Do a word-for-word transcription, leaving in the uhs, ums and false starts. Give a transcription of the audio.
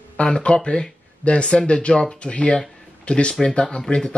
and copy, then send the job to here to this printer and print it.